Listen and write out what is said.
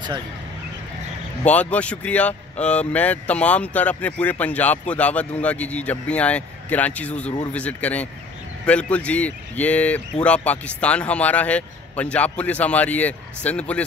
अच्छा जी, बहुत बहुत शुक्रिया। मैं तमाम तर अपने पूरे पंजाब को दावत दूंगा कि जी जब भी आएँ कराची ज़ू ज़रूर विज़िट करें। बिल्कुल जी, ये पूरा पाकिस्तान हमारा है, पंजाब पुलिस हमारी है, सिंध पुलिस।